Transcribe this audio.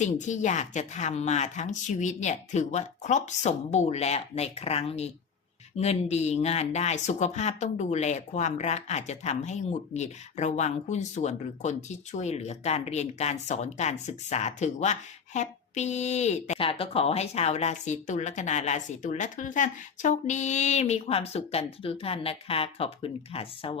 สิ่งที่อยากจะทำมาทั้งชีวิตเนี่ยถือว่าครบสมบูรณ์แล้วในครั้งนี้ เงินดีงานได้สุขภาพต้องดูแลความรักอาจจะทำให้หงุดหงิด ระวังหุ้นส่วนหรือคนที่ช่วยเหลือการเรียนการสอนการศึกษาถือว่า happy แต่ค่ะก็ขอให้ชาวราศีตุลลัคนาราศีตุลและทุกท่านโชคดีมีความสุขกันทุกท่านนะคะ ขอบคุณค่ะสวัสดี